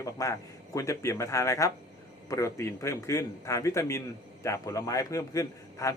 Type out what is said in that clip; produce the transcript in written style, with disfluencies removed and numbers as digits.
อะมากๆควรจะเปลี่ยนมาทานอะไรครับ โปรตีนเพิ่มขึ้น ทานวิตามินจากผลไม้เพิ่มขึ้น ทาน